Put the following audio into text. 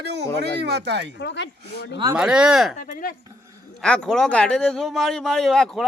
હું મણીની માતા આવી. મારે આ ખોળો કાઢે તે શું મારી મારી આ ખોળા.